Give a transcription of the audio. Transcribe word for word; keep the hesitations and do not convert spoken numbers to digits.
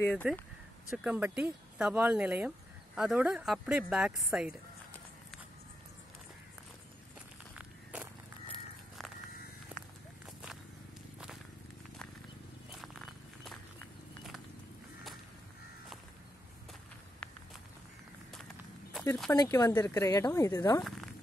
இது சுக்கம்பட்டி தபால் நிலையம், அதோட அப்படியே பேக் சைடு. விற்பனைக்கு வந்திருக்கிற இடம் இதுதான்.